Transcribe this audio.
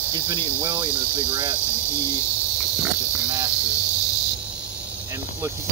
He's been eating well, eating those big rats, and he is just massive. And look,